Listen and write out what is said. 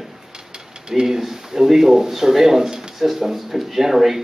These illegal surveillance systems could generate